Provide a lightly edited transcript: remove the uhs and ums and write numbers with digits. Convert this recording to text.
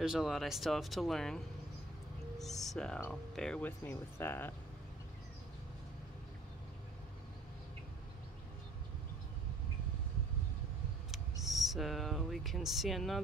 There's a lot I still have to learn, so bear with me with that. So we can see another.